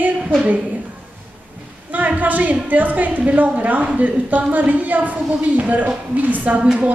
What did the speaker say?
På det. Nej, kanske inte. Jag ska inte bli långrandig, utan Maria får gå vidare och visa hur vår